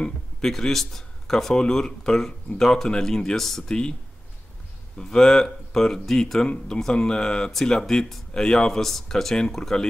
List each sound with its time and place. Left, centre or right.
0.0 s speech: centre
4.9 s speech: centre
6.4 s speech: centre